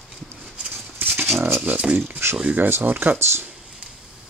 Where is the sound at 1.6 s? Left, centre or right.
Right.